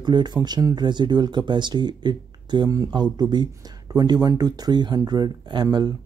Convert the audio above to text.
Calculate functional residual capacity, it came out to be 21 to 300 ml.